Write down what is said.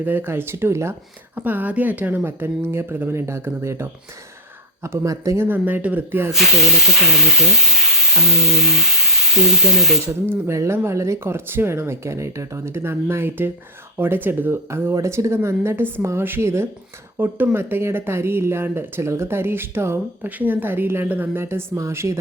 ഇതുവരെ കഴിച്ചിട്ടുമില്ല. അപ്പോൾ ആദ്യമായിട്ടാണ് മത്തങ്ങ പ്രഥമൻ ഉണ്ടാക്കുന്നത് കേട്ടോ. അപ്പോൾ മത്തങ്ങ നന്നായിട്ട് വൃത്തിയാക്കി തോലൊക്കെ കളഞ്ഞിട്ട് വേവിക്കാനായിട്ട് വെച്ചു. അതും വെള്ളം വളരെ കുറച്ച് വേണം വയ്ക്കാനായിട്ട് കേട്ടോ. എന്നിട്ട് നന്നായിട്ട് ഉടച്ചെടുത്തു. അത് ഉടച്ചെടുക്കാൻ നന്നായിട്ട് സ്മാഷ് ചെയ്ത് ഒട്ടും മത്തങ്ങയുടെ തരി ഇല്ലാണ്ട്, ചിലർക്ക് തരി ഇഷ്ടമാവും, പക്ഷേ ഞാൻ തരി ഇല്ലാണ്ട് നന്നായിട്ട് സ്മാഷ് ചെയ്ത്.